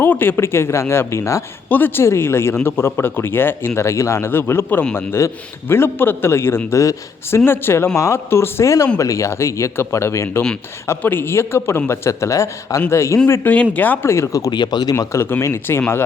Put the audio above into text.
Root எப்படி கேட்குறாங்க அப்படின்னா, புதுச்சேரியில் இருந்து புறப்படக்கூடிய இந்த ரயிலானது விழுப்புரம் வந்து விழுப்புரத்தில் இருந்து சின்னச்சேலம், ஆத்தூர், சேலம் வழியாக இயக்கப்பட வேண்டும். அப்படி இயக்கப்படும் பட்சத்தில் அந்த இன்பிட்வீன் கேப்பில் இருக்கக்கூடிய பகுதி மக்களுக்குமே நிச்சயமாக